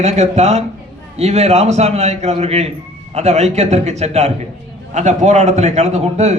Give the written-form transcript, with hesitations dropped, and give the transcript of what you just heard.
இணங்கத்தான் EV Ramasamy Nayakkar அவர்கள் அந்த வைக்கத்திற்கு சென்றார்கள். அந்த போராட்டத்தில் கலந்து கொண்டு.